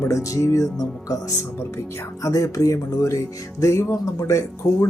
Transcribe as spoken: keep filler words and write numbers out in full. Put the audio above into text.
നമ്മുടെ ജീവിതം നമുക്ക് സമർപ്പിക്കാം. അതേ പ്രിയമുള്ളവരെ, ദൈവം നമ്മുടെ കൂടെ.